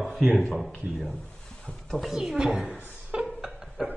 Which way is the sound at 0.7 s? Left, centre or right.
Centre.